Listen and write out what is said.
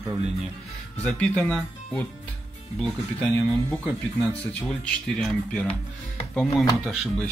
Управления. Запитано от блока питания ноутбука 15 вольт 4 ампера. По-моему, Toshiba.